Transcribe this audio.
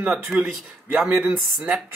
Natürlich, wir haben hier den Snapdragon.